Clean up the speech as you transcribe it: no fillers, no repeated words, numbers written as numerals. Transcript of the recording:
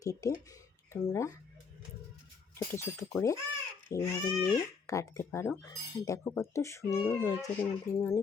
কেটে তোমরা ছোটো ছোটো করে এইভাবে নিয়ে কাটতে পারো। দেখো কত সুন্দর হয়েছে, এর মধ্যে আমি অনেক।